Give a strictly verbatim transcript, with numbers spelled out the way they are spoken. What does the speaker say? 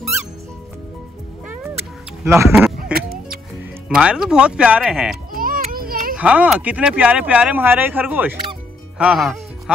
मायरा तो बहुत प्यारे हैं। हाँ कितने प्यारे प्यारे मायरा खरगोश। हाँ हाँ।